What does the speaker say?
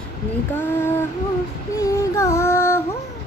निगाहों निगाहों।